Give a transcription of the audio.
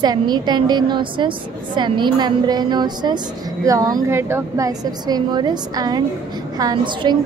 Semitendinosus, semimembranosus, long head of biceps femoris and hamstring.